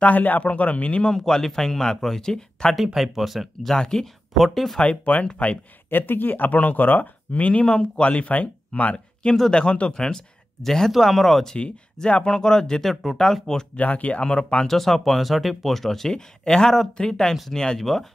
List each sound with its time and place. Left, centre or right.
0.0 s a man's voice: left
1.1 s speech: centre
2.7 s speech: centre
3.7 s speech: centre
4.7 s a man's voice: left
5.9 s speech: left
8.9 s speech: centre
11.5 s speech: left
12.9 s speech: centre
13.2 s speech: centre
13.7 s a man's voice: left
14.7 s speech: centre